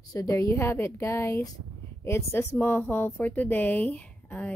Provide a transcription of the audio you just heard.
So there you have it, guys. It's a small haul for today. I